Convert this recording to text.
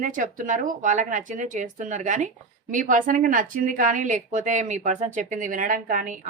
చెప్తున్నారు, వాళ్ళకి నచ్చిందే చేస్తున్నారు. కానీ మీ పర్సన్కి నచ్చింది కానీ, లేకపోతే మీ పర్సన్ చెప్పింది వినడం కానీ,